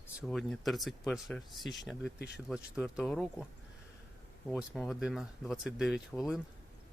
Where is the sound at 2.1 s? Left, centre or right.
Left.